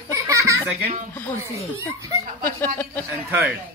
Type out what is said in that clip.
Second and third.